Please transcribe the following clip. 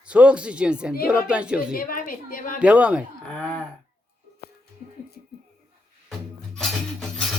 Soğuk su içiyorsun sen. Dolaptan içiyorsun. Devam et, devam et. Devam et. Ha.